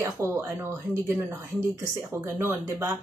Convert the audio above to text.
Ako, ano, hindi ganun ako, hindi kasi ako ganun, 'di ba?